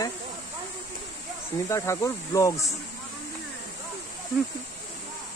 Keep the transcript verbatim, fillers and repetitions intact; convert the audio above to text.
Smita Thakur blogs.